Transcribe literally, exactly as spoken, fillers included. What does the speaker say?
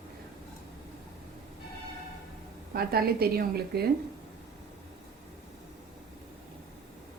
பார்த்தாலே தெரியும் உங்களுக்கு.